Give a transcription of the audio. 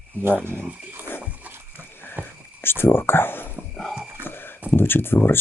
Четверка. До четверочки.